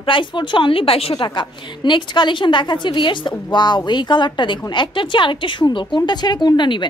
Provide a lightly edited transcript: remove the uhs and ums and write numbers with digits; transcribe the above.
Price পড়ছে only 2200 টাকা। Next collection দেখাচ্ছি ভিউয়ার্স। ওয়াও, এই কালারটা দেখুন, একটার চেয়ে আরেকটা সুন্দর, কোনটা ছেড়ে কোনটা নেবেন।